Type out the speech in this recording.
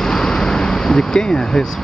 De quem é a